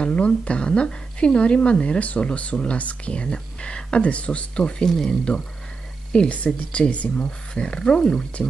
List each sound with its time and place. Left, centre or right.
0.0 s a woman's voice: centre
4.8 s speech: centre
6.1 s a woman's voice: left
7.2 s speech: centre